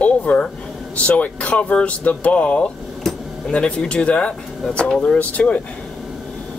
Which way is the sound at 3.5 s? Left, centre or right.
Centre.